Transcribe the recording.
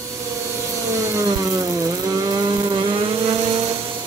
(no speech)